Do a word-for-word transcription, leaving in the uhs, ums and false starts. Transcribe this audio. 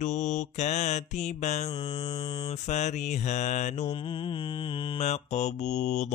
كاتبا فرهان مقبوضة.